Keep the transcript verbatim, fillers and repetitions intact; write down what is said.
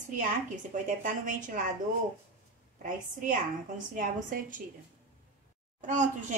Esfriar aqui. Você pode até botar no ventilador pra esfriar. Quando esfriar, você tira. Pronto, gente.